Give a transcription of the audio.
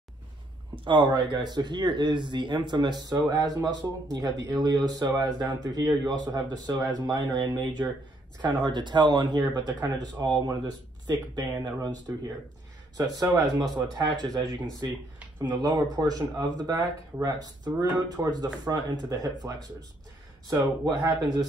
All right, guys, so here is the infamous psoas muscle. You have the iliopsoas down through here. You also have the psoas minor and major. It's kind of hard to tell on here, but they're kind of just all one of this thick band that runs through here. So that psoas muscle attaches, as you can see, from the lower portion of the back, wraps through towards the front into the hip flexors. So what happens is